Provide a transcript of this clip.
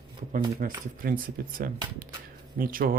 По помірності, в принципі, це нічого.